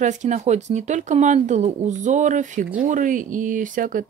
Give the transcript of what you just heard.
Краске находятся не только мандалы, узоры, фигуры и всякое.